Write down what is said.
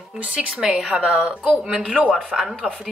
Musiksmag har været god, men lort for andre, fordi